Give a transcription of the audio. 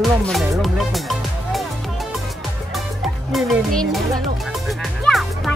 ร่มมันไหนร่มเล็กมันไหน นี่ นี่ใช่ไหมลูก